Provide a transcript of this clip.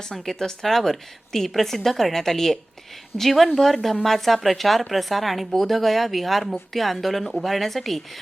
संकेतस्थळावर ती प्रसिद्ध करण्यात आली आहे. जीवनभर धम्माचा प्रचार प्रसार आणि बोधगया विहार मुक्ती आंदोलन उभारण्यासाठी.